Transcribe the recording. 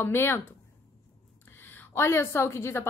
Momento. Olha só o que diz a